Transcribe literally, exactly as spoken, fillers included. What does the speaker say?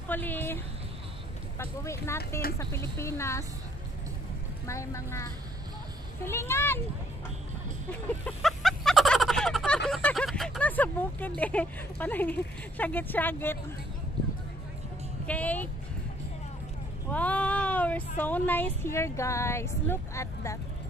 Hopefully, pag uwi natin sa Pilipinas, may mga silingan. Nasa bukid eh. Parang syagit-syagit. Okay. Wow, so nice here, guys. Look at that.